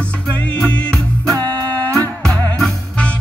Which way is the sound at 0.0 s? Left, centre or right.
Centre.